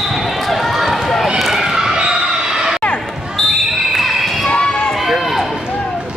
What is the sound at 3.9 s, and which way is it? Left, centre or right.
Basketball bounce, centre.